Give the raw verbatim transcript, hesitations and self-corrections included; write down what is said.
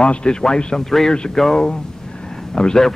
Lost his wife some three years ago. I was there.